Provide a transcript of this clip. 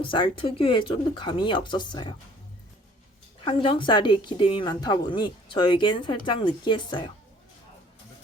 쌀 특유의 쫀득함이 없었어요. 항정살이 기름이 많다 보니 저에겐 살짝 느끼했어요.